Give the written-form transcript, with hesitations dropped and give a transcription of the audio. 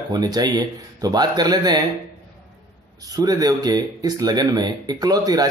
होने चाहिए। तो बात कर लेते हैं सूर्यदेव के इस लगन में इकलौती राशि।